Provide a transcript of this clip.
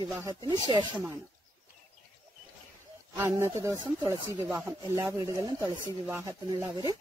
വിവാഹത്തിന് ശേഷമാണ്. അന്നത്തെ ദിവസം തുളസി വിവാഹം. എല്ലാ വീടുകളിലും തുളസി വിവാഹത്തിനുള്ള ഒരു